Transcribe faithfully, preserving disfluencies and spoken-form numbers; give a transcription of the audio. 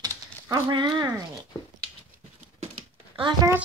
Alright. Oh, I forgot.